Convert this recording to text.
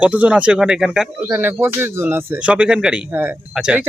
কতজন আছে ওখানে এখানকার? ওখানে 25 জন আছে। সব এখানকারই? হ্যাঁ। আচ্ছা।